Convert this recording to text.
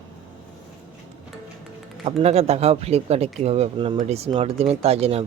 আপনাকে দেখাবো ফ্লিপকার্টে কীভাবে আপনার মেডিসিন অর্ডার দেবেন, তার জন্য।